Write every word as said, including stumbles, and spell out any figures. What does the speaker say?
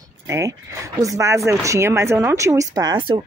né? Os vasos eu tinha, mas eu não tinha um espaço.